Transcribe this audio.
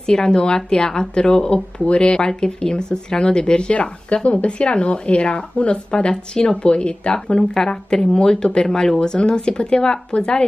Cyrano a teatro oppure qualche film su Cyrano de Bergerac. Comunque Cyrano era uno spadaccino poeta con un carattere molto permaloso, non si poteva posare.